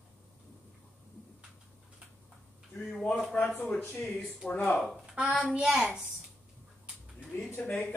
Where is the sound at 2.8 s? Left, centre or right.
Centre.